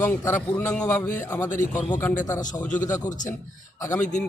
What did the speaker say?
এবং তারা পূর্ণাঙ্গভাবে আমাদের এই কর্মকাণ্ডে তারা সহযোগিতা করছেন। আগামী দিন।